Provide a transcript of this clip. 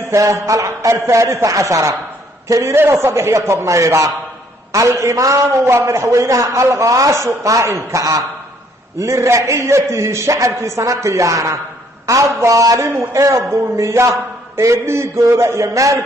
Althalitha cashara, kabiirada 13aada, alimaamu waa madaxweynaha alqaashu qaa'imka ah liraciyatihi shacabkiisana khiyaana, addaalimu ee dulmiya ee dhiigooda iyo maal.